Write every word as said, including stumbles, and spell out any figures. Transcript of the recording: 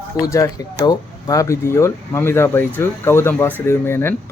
Pooja Hegde, Bobby Deol, Mamitha Baiju, Gautham Vasudev Menon.